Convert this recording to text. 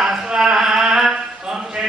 స్వాహ. ఓం.